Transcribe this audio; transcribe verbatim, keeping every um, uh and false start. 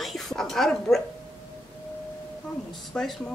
I'm out of breath. I almost sliced my